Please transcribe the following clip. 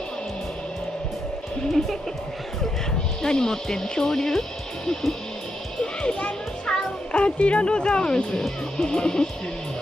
何持ってんの？恐竜？あ、ティラノサウルス。